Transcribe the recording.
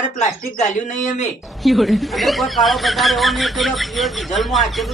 Plastic ગાલ્યું નહીં અમે. અમે કોઈ કાળો બજાર એવો નહીં કર્યો, પ્યોર ડીઝલમાં આચેલું.